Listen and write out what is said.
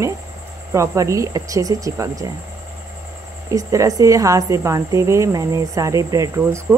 Properly अच्छे से चिपक जाए। इस तरह से हाथ से बांधते हुए मैंने सारे ब्रेड रोल्स को।